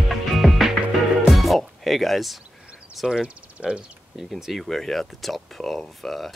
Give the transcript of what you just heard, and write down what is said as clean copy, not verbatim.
Oh, hey guys. So, as you can see, we're here at the top of